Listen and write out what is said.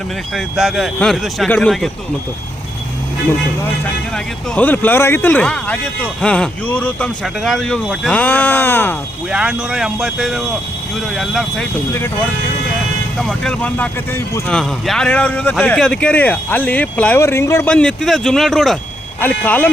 Minister ಇದ್ದಾಗ ಇದು ಈ ಕಡೆ ಮುಂತು ಸ್ಯಾಂಕ್ಷನ್ ಆಗಿತ್ತು. ಮುಂತು ಮುಂತು. ಸ್ಯಾಂಕ್ಷನ್ ಆಗಿತ್ತು. ಹೌದಲ್ಲ, ಫ್ಲವರ್ ಆಗಿತ್ತಲ್ರಿ? ಆಗಿತ್ತು. ಹಾ, ಹಾ. ಇವರು ತಮ್ಮ ಶಟ್ಗಾರ ಇವ್ರು ಹೋಟೆಲ್ 285 ಇವರು ಎಲ್ಲಾರ ಸೈಟ್ ಡೂಪ್ಲಿಕೇಟ್ ಹೊರಗೆ ತಮ್ಮ ಹೋಟೆಲ್ ಬಂದ್ ಆಕತಿ. ಹಾ, ಹಾ. ಯಾರು ಹೇಳೋರು ಇದಕ್ಕೆ? ಅದಕ್ಕೆ ರೀ, ಅಲ್ಲಿ flyover ring road ಬಂದು ನಿಂತಿದೆ, ಜುಮ್ನಾಡ್ ರೋಡ್ ಅಲ್ಲಿ ಕಾಲಮ್.